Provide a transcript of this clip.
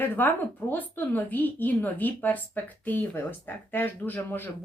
Перед вами просто нові і нові перспективи. Ось так теж дуже може.